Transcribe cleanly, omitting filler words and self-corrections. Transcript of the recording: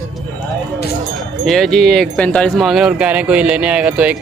ये जी 1.45 मांग रहे हैं और कह रहे हैं कोई लेने आएगा तो एक।